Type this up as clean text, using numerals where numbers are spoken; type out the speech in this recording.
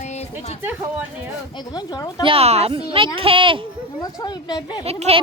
Yog mej khe, mej khe.